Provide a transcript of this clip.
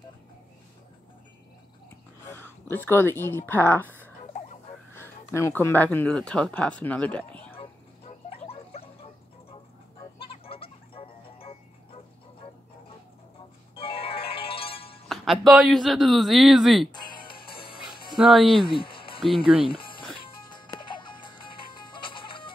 Let's go the easy path. Then we'll come back and do the tough path another day. I thought you said this was easy. It's not easy being green.